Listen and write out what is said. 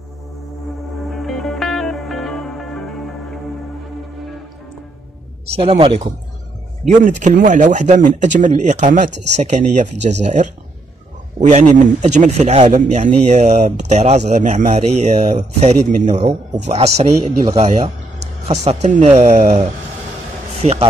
السلام عليكم. اليوم نتكلموا على واحدة من أجمل الإقامات السكنية في الجزائر، ويعني من أجمل في العالم، يعني بطراز معماري فريد من نوعه وعصري للغاية، خاصة في.